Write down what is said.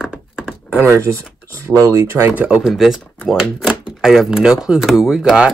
And we're just slowly trying to open this one. I have no clue who we got.